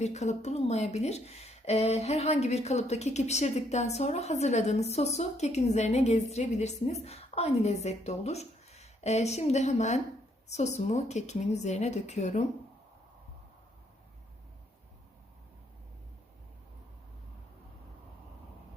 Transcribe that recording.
Bir kalıp bulunmayabilir. Herhangi bir kalıpta keki pişirdikten sonra hazırladığınız sosu kekin üzerine gezdirebilirsiniz. Aynı lezzette olur. Şimdi hemen sosumu kekimin üzerine döküyorum.